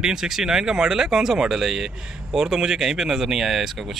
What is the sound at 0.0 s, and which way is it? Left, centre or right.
Speech, centre.